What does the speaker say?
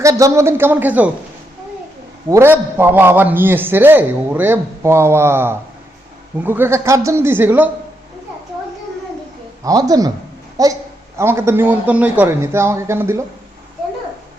কাকার জন্মদিন কেমন খেছো? ওরে বাবা, আবার নিয়ে এসছে রে। ওরে বাবা, অঙ্কু কাকা কার জন্য দিয়েছে এগুলো? আমার জন্য? এই, আমাকে তো নিমন্ত্রণই করেনি, তো আমাকে কেন দিল?